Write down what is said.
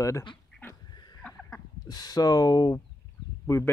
So we